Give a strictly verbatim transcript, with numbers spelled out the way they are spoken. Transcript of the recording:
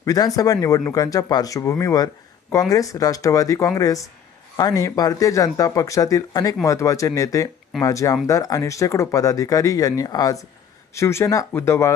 विधानसभा निवडणुकांच्या पार्श्वभूमीवर काँग्रेस, राष्ट्रवादी काँग्रेस आणि भारतीय जनता पक्षातील अनेक महत्त्वाचे नेते, माजी आमदार आणि शेकडो पदाधिकारी यांनी आज शिवसेना उद्धव बाळा.